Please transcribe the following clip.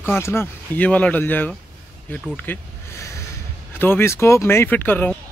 कांच ना ये वाला डल जाएगा ये टूट के, तो अभी इसको मैं ही फिट कर रहा हूँ।